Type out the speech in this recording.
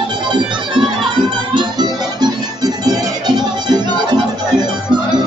(no speech)